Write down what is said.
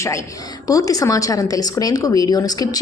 పూర్తి సమాచారం తెలుసుకునేందుకు వీడియోను స్కిప్.